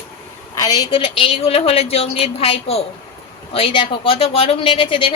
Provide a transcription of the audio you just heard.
আর এইগুলো হলো জঙ্গির ভাইপো। ওই দেখো কত গরম লেগেছে, দেখে।